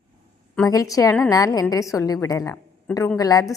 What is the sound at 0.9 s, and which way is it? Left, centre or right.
A woman's voice, centre.